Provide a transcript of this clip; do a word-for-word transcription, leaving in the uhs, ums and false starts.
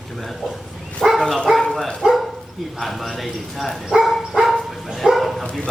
ใช่ไหมฮะ แล้วเราก็ไม่รู้ว่าที่ผ่านมาในอดีตชาติเนี่ย ปัจจุบันนี้เราทำวิบาก